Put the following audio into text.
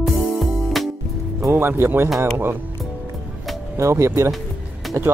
អូបានព្រៀបមួយហើយបងប្អូនយកព្រៀបទៀតហើយ។